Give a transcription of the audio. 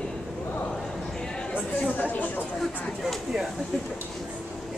Yeah.